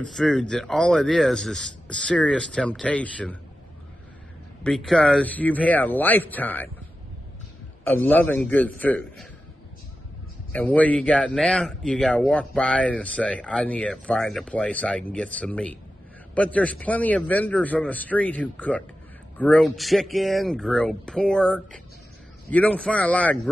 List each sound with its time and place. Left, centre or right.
0.0 s speech: centre
4.6 s speech: centre
7.8 s speech: centre
10.5 s speech: centre